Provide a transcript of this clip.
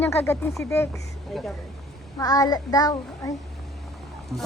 Niyang kagatin si Dex. Maalat daw. Ay.